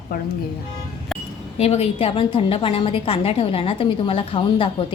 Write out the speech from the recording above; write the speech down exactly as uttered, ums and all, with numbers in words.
काढून घेऊया. हे बघा, इथे आपण थंड पाण्यामध्ये कांदा ठेवला ना, तर मी तुम्हाला खाऊन दाखवते.